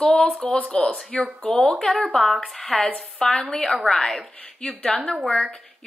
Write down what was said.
Goals, goals, goals. Your Goalgetter box has finally arrived. You've done the work.